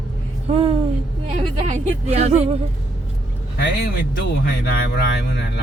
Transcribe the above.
แม่ไม่จะให้นิดเดียวสิ ให้มีตู้ให้รายรายมื้อนั้น